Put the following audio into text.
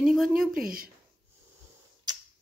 Continue, please.